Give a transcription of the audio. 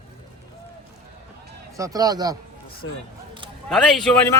17,000. असं. दादा, हिशोबाने.